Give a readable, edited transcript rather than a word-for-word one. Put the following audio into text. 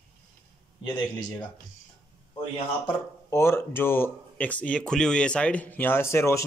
ये देख लीजिएगा। और यहाँ पर और जो एक ये खुली हुई है साइड, यहाँ से रोशनी।